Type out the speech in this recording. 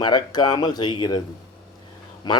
மறக்காமல் செய்கிறது.